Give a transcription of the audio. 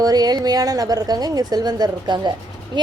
ஒரு ஏழ்மையான நபர் இருக்காங்க, இங்கே செல்வந்தர் இருக்காங்க.